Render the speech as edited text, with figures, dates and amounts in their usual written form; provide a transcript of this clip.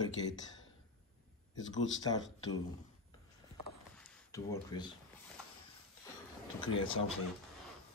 It's good start to work with, to create something.